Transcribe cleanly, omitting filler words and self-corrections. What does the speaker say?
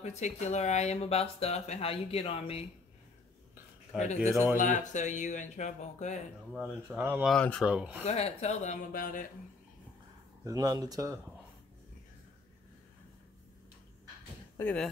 Particular I am about stuff and how you get on me. This I get on you. is live, so you in trouble. Go ahead. I'm not in trouble. I'm not in trouble. Go ahead, tell them about it. There's nothing to tell. Look at this.